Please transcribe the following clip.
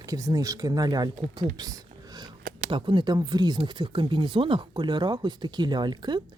Знижки на ляльку Пупс. Так, вони там в різних цих комбінезонах, кольорах, ось такі ляльки.